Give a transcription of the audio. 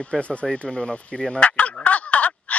Pesa sahii tu ndio unafikiria nothing, no?